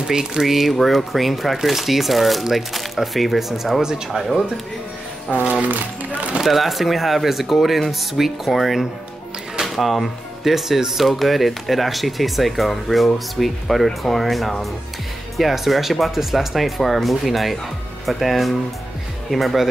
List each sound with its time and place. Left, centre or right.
0.1 s speech: centre
5.4 s speech: right
6.4 s speech: centre